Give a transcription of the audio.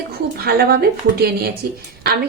খুব ভালোভাবে ফুটিয়ে নিয়েছি। আমি।